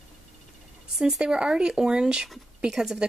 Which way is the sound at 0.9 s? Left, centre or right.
Centre.